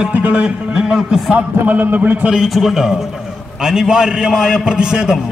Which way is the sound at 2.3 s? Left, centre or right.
Centre.